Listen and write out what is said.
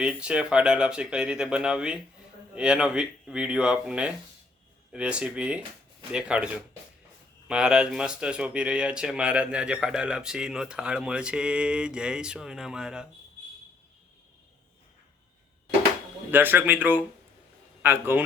રીત છે ફાડા લાપસી કઈ રીતે બનાવવી એનો વિડીયો આપને રેસીપી દેખાડજો. મહારાજ મસ્ત શોભી રહ્યા છે. મહારાજને આજે ફાડા લાપસીનો થાળ મળશે. જય સ્વામિનારાયણ મહારાજ. દર્શક મિત્રો, આ ઘઉં.